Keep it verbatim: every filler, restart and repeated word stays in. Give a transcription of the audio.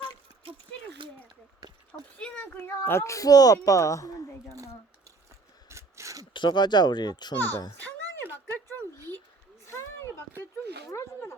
접시를 구해야 돼. 접시는 그냥 아, 추워, 아빠. 쓰면 되잖아. 들어가자, 우리 추운데. 상황에 맞게 좀 이 상황에 맞게 좀 놀아주면.